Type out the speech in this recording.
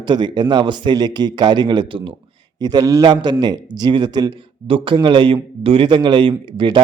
എന്ന അവസ്ഥയിലേക്ക് കാര്യങ്ങളെത്തുന്നു. ഇതെല്ലാം തന്നെ ജീവിതത്തിൽ ദുഃഖങ്ങളെയും ദുരിതങ്ങളെയും വിടാ.